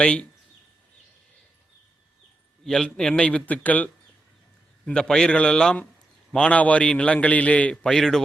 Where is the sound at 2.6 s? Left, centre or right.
Centre; by 3.9 s left.